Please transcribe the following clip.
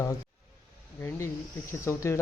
भेंडी 134.